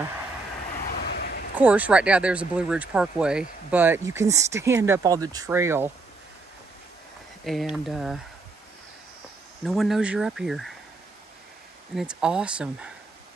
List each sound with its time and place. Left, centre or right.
0.8 s vehicle: left
1.6 s speech: centre
7.4 s speech: centre
9.7 s speech: centre
11.9 s speech: centre